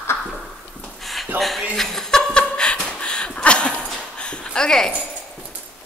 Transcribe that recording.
Help me. Okay.